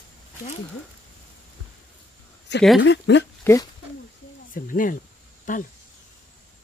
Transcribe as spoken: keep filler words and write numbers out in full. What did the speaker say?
¿Qué? Mira, mira. ¿Qué? Se menea el palo.